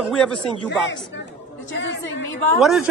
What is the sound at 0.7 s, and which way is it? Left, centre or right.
Speech, left.